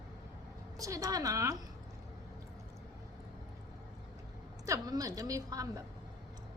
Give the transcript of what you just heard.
ใช้ได้นะ แต่มันเหมือนจะมีความแบบ